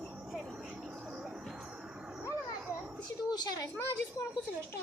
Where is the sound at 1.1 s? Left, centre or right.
Centre.